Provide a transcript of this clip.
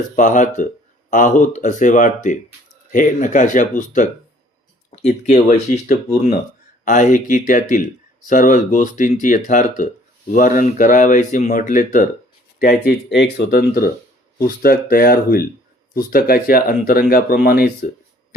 पाहत आहोत असे वाटते. हे नकाशा पुस्तक इतके वैशिष्ट्यपूर्ण आहे की त्यातील सर्वच गोष्टींचे यथार्थ वर्णन करावयाचे म्हटले तर त्याचेच एक स्वतंत्र पुस्तक तयार होईल. पुस्तकाच्या अंतरंगाप्रमाणेच.